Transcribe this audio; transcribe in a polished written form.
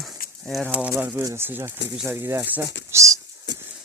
Eğer havalar böyle sıcak ve güzel giderse.